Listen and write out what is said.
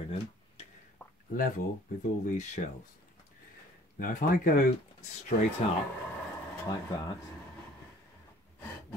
Level with all these shelves. Now if I go straight up like that,